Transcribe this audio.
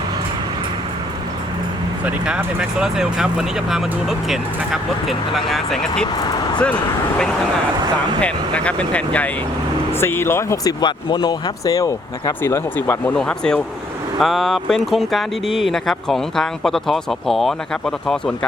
สวัสดีครับ MAX Solar Cell ครับ วันนี้จะพามาดูรถเข็นนะครับ รถเข็นพลังงานแสงอาทิตย์ ซึ่งเป็นขนาด 3 แผ่นนะครับ เป็นแผ่นใหญ่ 460 วัตต์ mono half cell นะครับ 460 วัตต์ mono half cell เป็นโครงการดีๆนะครับของทางปตทสผนะครับ ปตทส่วนกลาง